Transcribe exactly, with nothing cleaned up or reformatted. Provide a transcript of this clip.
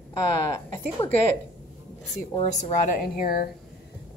Uh, I think we're good. See Aura Serrata in here.